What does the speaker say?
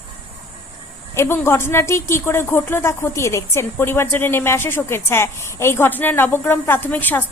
এবং ঘটনাটি কি করে ঘটল তা খতিয়ে দেখছেন। পরিবার জন্য নেমে আসে শোকের ছায়া। এই ঘটনায় নবগ্রাম প্রাথমিক স্বাস্থ্য।